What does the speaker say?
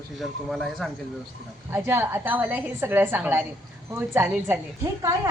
Procedure तुम्हाला हे सांगतील व्यवस्थित आता. अच्छा, आता मला हे सगळं सांगणार आहे. हो, चालेल चालेल. हे काय?